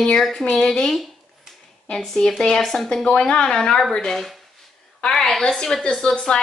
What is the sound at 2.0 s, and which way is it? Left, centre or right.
Speech, centre.